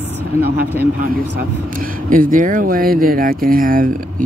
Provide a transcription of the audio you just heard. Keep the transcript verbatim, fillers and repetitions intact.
And they'll have to impound your stuff. Is there a way that I can have